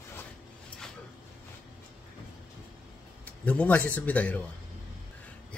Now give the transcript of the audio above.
너무 맛있습니다, 여러분.